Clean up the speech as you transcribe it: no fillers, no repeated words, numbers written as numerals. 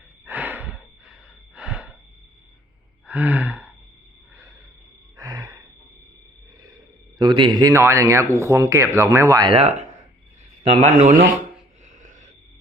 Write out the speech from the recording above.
ดูดิที่นอนอย่างเงี้ยกูคงเก็บหรอกไม่ไหวแล้ว นอนบ้านนู้นเนาะ